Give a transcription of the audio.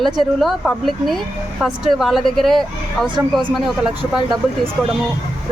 చెరువులో పబ్లిక్ని ఫస్ట్ వాళ్ళ దగ్గరే అవసరం కోసమని 1 లక్ష రూపాయలు డబ్బులు తీసుకోవడము.